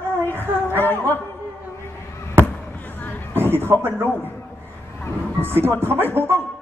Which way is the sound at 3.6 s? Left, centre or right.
Right.